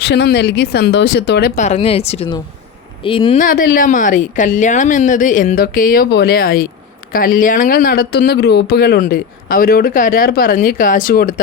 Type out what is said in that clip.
ഭക്ഷണം നൽകി സന്തോഷത്തോടെ പറഞ്ഞയച്ചിരുന്നു. ഇന്ന് അതെല്ലാം മാറി. കല്യാണം എന്നത് എന്തൊക്കെയോ പോലെ ആയി. കല്യാണങ്ങൾ നടത്തുന്ന ഗ്രൂപ്പുകളുണ്ട്. അവരോട് കരാർ പറഞ്ഞ് കാശ് കൊടുത്താൽ.